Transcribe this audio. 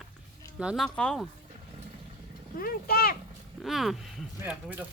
Lawv noj qaub.